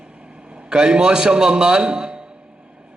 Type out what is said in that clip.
കൈമോശം വന്നാൽ.